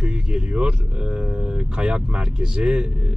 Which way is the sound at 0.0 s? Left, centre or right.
Centre.